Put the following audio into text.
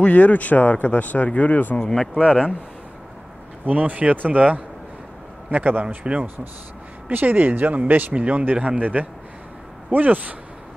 Bu yer uçağı arkadaşlar, görüyorsunuz McLaren. Bunun fiyatı da ne kadarmış biliyor musunuz? Bir şey değil canım, 5 milyon dirhem dedi. Ucuz.